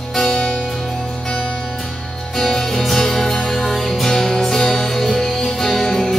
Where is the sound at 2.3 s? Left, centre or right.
Centre.